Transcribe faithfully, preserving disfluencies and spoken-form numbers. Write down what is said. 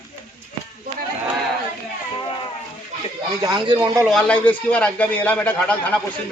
আমি Jahangir Mondal, wild life rescuer. আজকে আমি এলাম এটা ঘাটাল থানা, পশ্চিম।